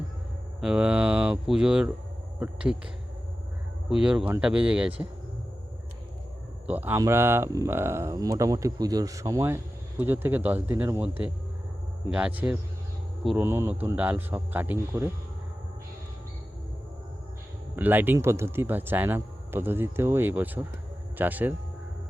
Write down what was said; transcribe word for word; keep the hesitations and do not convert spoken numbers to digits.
পুজোর ঠিক পুজোর ঘন্টা বেজে গেছে। তো আমরা মোটামুটি পুজোর সময়, পুজোর থেকে দশ দিনের মধ্যে গাছের পুরনো নতুন ডাল সব কাটিং করে লাইটিং পদ্ধতি বা চায়না পদ্ধতিতেও এই বছর চাষের।